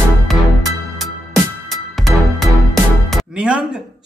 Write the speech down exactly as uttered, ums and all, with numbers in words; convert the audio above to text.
Nihang.